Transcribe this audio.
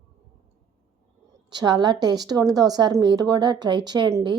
చాలా టేస్ట్గా ఉండదు. ఒకసారి మీరు కూడా ట్రై చేయండి.